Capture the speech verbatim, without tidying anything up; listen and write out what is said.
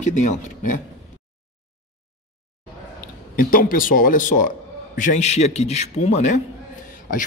Aqui dentro, né? Então, pessoal, olha só, já enchi aqui de espuma, né? A